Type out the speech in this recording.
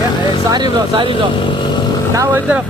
Sorry bro, sorry bro. ನಾವು ಈ ಥರ.